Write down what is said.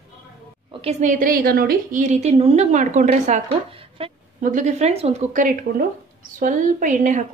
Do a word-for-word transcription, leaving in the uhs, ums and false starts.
Okay ಸ್ನೇಹಿತರೆ, ಈಗ ನೋಡಿ ಈ ರೀತಿ ನುಣ್ಣಗೆ ಮಾಡಿಕೊಂಡ್ರೆ ಸಾಕು. ಮೊದಲಿಗೆ ಫ್ರೆಂಡ್ಸ್ ಒಂದು ಕುಕ್ಕರ್ ಇಟ್ಕೊಂಡು ಸ್ವಲ್ಪ ಎಣ್ಣೆ ಹಾಕಿ.